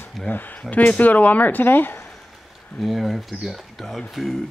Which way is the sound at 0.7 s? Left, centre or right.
Left.